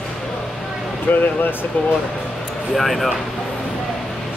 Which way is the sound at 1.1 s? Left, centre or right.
Left.